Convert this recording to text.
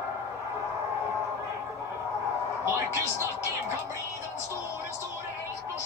Markus Nakkim kan bli den store, store helten.